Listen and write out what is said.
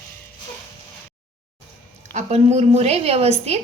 आपण मुरमुरे व्यवस्थित.